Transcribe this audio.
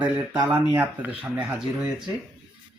মডেলের তালা নিয়ে আপনাদের সামনে হাজির হয়েছে।